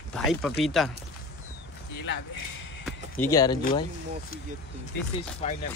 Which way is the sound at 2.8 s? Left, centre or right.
Centre.